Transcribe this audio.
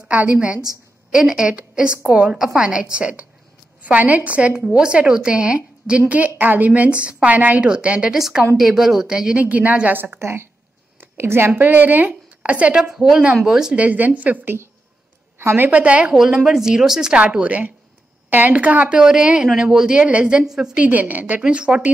Elements in it is called a finite set. Finite set वो set होते हैं जिनके एलिमेंट्स फाइनाइट होते हैं, that is countable होते हैं, जिन्हें गिना जा सकता है। एग्जाम्पल ले रहे हैं, a set of whole numbers less than 50। हमें पता है होल नंबर 0 से स्टार्ट हो रहे हैं, एंड कहाँ पे हो रहे हैं, इन्होंने बोल दिया लेस देन 50 देने हैं, that means 49।